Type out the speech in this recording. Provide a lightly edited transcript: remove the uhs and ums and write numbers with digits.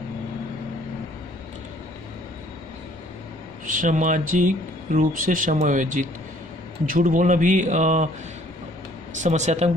सामाजिक रूप से समायोजित। झूठ बोलना भी समस्यात्मक।